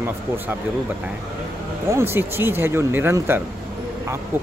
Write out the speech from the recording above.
of course आप ज़रूर बताएं, कौन सी चीज़ है जो निरंतर आपको